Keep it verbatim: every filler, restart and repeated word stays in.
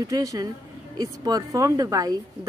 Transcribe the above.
Mutation is performed by the.